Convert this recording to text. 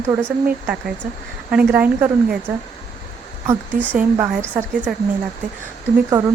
थोडंसं मीठ टाकायचं आणि ग्राइंड करून घ्यायचं. अगदी सेम बाहेरसारखी चटणी लागते. तुम्ही करून.